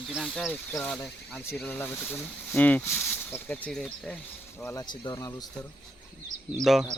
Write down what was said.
తినాక ఎత్తుకురావాలి, వాళ్ళు చీరలలో పెట్టుకుని పట్టుకొచ్చి అయితే వాళ్ళు వచ్చి దోరణాలు చూస్తారు.